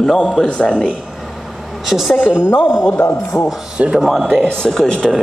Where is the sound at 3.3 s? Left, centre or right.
Left.